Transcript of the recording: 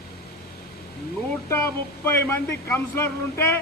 130 మంది కౌన్సిలర్లుంటే.